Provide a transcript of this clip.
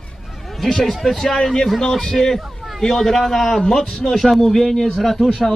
Dzisiaj specjalnie w nocy i od rana mocno zamówienie z ratusza.